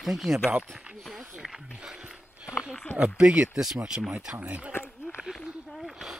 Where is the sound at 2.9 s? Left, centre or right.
Centre.